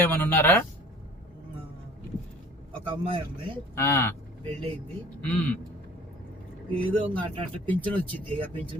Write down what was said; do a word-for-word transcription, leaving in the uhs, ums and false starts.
ఏమైనా ఉన్నారా? ఆ, ఒక అమ్మాయి ఉంది. ఆ, పెళ్ళయింది. ఉమ్. ఏదో ఇంకా అట్లా అట్లా పింఛన్ వచ్చింది. ఆ పింఛన్.